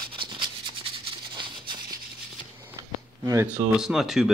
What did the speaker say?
Alright, so it's not too bad.